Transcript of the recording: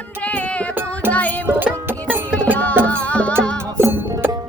রে বুঝাই মুখ দিয়া।